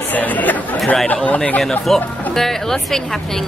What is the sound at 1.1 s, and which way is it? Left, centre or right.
Speech, left.